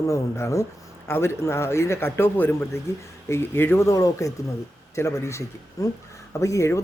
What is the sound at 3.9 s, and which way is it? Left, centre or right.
Speech, left.